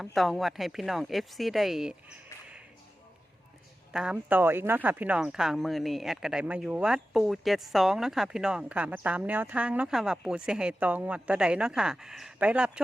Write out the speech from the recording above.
ต่องวดให้พี่น้อง FC ได้ ตามต่ออีกเนาะค่ะพี่น้องค่ะมือนี้แอดก็ได้มาอยู่วัดปู่72เนาะค่ะพี่น้องค่ะมาตามแนวทางเนาะค่ะว่าปู่สิให้ต่องวดตัวใดเนาะค่ะ ไปรับช